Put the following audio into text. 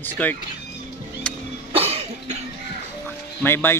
Skirt. May.